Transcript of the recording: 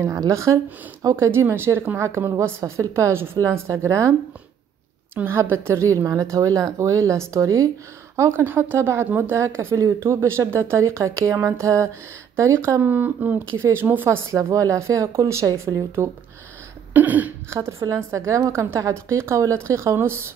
على الآخر. أو ديما نشارك معاكم الوصفة في ال page وفي الانستغرام، نهبط ال reel معناتها ولا story، أو كنحطها بعد مده هكا في اليوتيوب باش تبدا الطريقة كي معناتها طريقه كيفاش مفصلة، voilà فيها كل شيء في اليوتيوب. خاطر في الانستغرام هكا متاع دقيقة ولا دقيقة ونص.